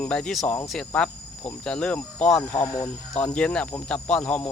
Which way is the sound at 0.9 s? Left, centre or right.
Centre.